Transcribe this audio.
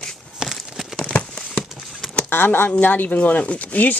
I'm not even going to...